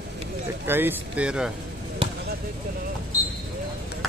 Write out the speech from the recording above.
21-13।